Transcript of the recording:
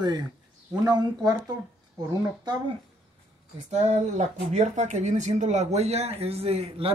De 1 1/4 por 1/8. Está la cubierta que viene siendo la huella, es de lámina.